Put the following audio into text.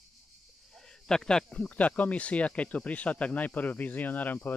Tak tá komisia, keď tu prišla, tak najprv vizionárom povedala,